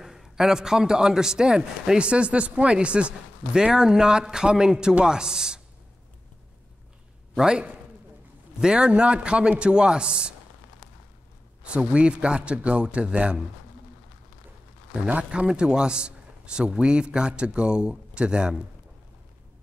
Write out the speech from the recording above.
and have come to understand. And he says this point, he says, they're not coming to us. Right? They're not coming to us. So we've got to go to them. They're not coming to us, so we've got to go to them.